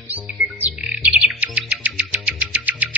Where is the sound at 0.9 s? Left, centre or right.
Centre.